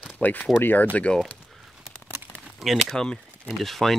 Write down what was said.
like 40 yards ago. And to come and just find